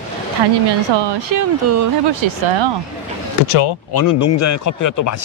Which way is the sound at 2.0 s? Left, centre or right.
Right.